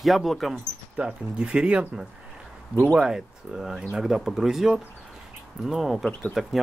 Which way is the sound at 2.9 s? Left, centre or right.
Centre.